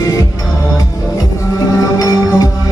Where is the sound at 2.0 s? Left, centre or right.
Left.